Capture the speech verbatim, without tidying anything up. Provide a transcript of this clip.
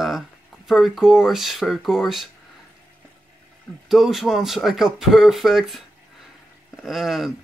Very coarse, very coarse. Those ones I cut perfect. And